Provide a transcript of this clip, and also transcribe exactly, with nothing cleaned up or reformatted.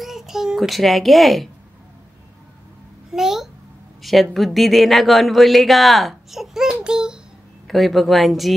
कुछ रह गया है? नहीं। सद्बुद्धि देना कौन बोलेगा? सद्बुद्धि। कोई भगवान जी।